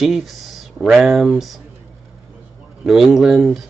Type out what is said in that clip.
Chiefs, Rams, New England,